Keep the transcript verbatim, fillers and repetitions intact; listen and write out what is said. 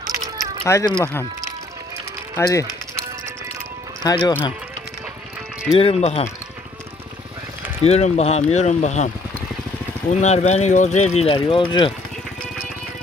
Hadi bakalım. Hadi. Hadi bakalım. Yürün bakalım. Yürün bakalım, yürün bakalım. Bunlar beni yolcu ediyorlar, yolcu.